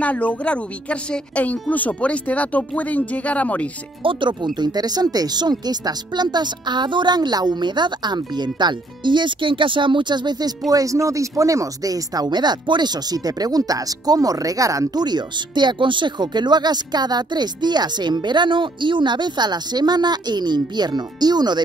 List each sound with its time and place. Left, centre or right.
0.0 s speech: centre
4.0 s speech: right
4.6 s speech: right
10.7 s speech: right
15.0 s speech: right